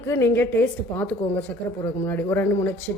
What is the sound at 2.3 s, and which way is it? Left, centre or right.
Speech, centre.